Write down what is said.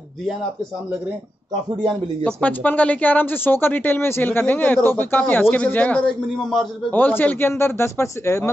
Design आपके सामने लग रहे हैं, काफी डिजाइन मिलेंगे। तो 55 का लेके आराम से 100 का रिटेल में सेल कर देंगे तो भी काफी हंस के बिक जाएगा। एक मिनिमम मार्जिन पे होलसेल के अंदर 10%